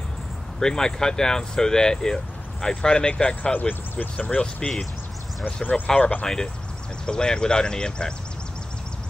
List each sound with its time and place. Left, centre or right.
0.6 s speech: centre
3.5 s speech: left
4.6 s speech: centre
5.4 s speech: left
6.2 s speech: centre